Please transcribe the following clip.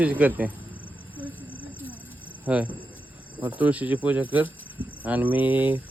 करते होय, मग तुळशीची पूजा कर आणि मी.